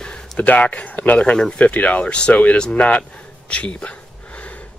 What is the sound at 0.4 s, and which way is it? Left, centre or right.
Speech, left.